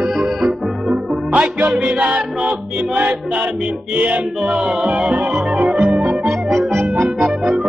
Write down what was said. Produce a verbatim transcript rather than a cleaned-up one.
Hay que olvidarnos y no estar mintiendo.